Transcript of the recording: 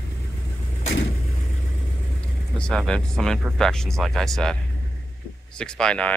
This have some imperfections, like I said. 6x9.